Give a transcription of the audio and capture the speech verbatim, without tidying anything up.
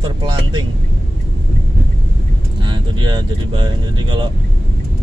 Terpelanting. Nah itu dia, jadi bahayanya. Jadi kalau